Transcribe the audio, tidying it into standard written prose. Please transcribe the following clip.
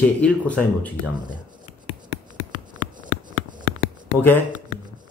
제1 코사인 법칙이란 말이야. 오케이?